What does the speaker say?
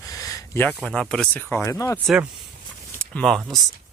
як вона пересихає. Ну, а це Магнус.